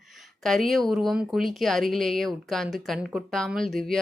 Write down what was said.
கரிய உருவம் குழிக்கு அருகிலேயே உட்கார்ந்து கண் கொட்டாமல் திவ்யா.